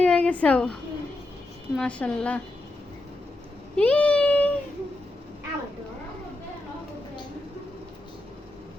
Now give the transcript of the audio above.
হয়ে গেছে মাশাল্লাহ। আমার।